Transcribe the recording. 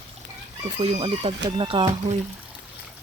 Ito po yung alitagtag na kahoy.